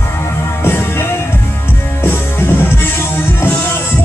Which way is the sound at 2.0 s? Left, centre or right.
Left.